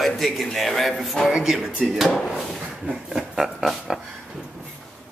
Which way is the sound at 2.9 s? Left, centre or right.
Centre.